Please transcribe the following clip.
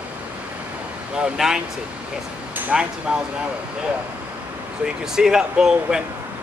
Wow, 90. Yes. 90 miles an hour. Yeah. So you can see that ball went.